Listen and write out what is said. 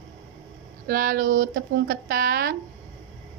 Lalu tepung ketan.